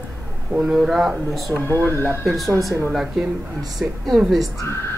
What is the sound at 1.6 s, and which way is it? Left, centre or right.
Speech, right.